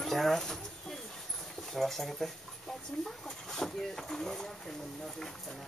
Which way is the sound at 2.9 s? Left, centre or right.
Centre.